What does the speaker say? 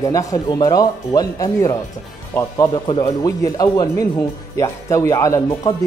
جناح الأمراء والأميرات، والطابق العلوي الأول منه يحتوي على المقدمة.